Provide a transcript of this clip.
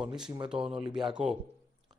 Συμφωνήσει με τον Ολυμπιακό.